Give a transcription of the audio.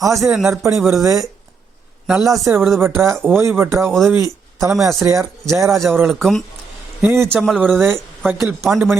ஆசிரியர் நற்பணி விருது நல்லாசிரியர் விருது பெற்ற ஓய்வு பெற்ற உதவி தலைமை ஆசிரியர் ஜெயராஜ் அவர்களுக்கும், நீதிச்செம்மல் விருது வக்கீல் பாண்டிமணி.